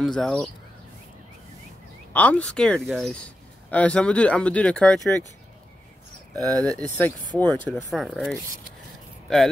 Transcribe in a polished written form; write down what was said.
Comes out. I'm scared, guys. All right, so I'm gonna do the card trick. It's like 4 to the front, right? All right.